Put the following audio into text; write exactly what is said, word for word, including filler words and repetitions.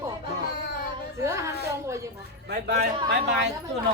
เสือหันตรงหัวยัง บายบายบายบายตู้